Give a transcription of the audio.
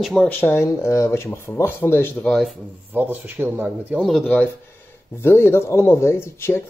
Benchmarks zijn, wat je mag verwachten van deze drive, wat het verschil maakt met die andere drive. Wil je dat allemaal weten? Check.